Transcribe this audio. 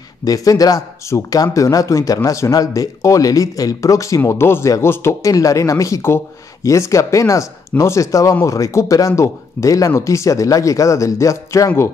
Defenderá su campeonato internacional de All Elite el próximo 2 de agosto en la Arena México. Y es que apenas nos estábamos recuperando de la noticia de la llegada del Death Triangle.